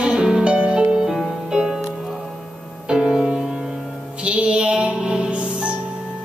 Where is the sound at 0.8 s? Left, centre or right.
Right.